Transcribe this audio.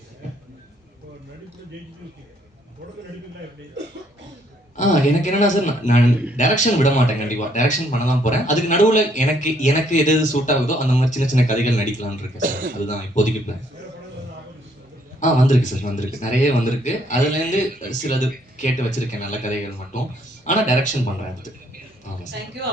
இப்போ நடிப்புல ஜெயிச்சுட்டு வச்சுக்கோங்க, தொடர்ந்து நடிப்பீங்களா எப்படி? எனக்கு என்னன்னா சார், நான் டைரக்ஷன் விட மாட்டேன். கண்டிப்பாக டைரக்ஷன் பண்ண தான் போகிறேன். அதுக்கு நடுவில் எனக்கு எது எது சூட் ஆகுதோ அந்த மாதிரி சின்ன சின்ன கதைகள் நடிக்கலாம்னு இருக்கேன் சார். அதுதான் இப்போதைக்கு பிளான். வந்திருக்கு சார், வந்திருக்கு, நிறைய வந்திருக்கு. அதுலேருந்து சிலது கேட்டு வச்சிருக்கேன், நல்ல கதைகள் மட்டும். ஆனால் டைரக்ஷன் பண்ணுறேன் அடுத்து. ஆமாம் sir. Thank you.